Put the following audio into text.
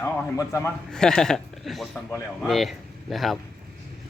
เอาให้หมดซะมา หมดสันบ่แล้วมา นี่นะครับ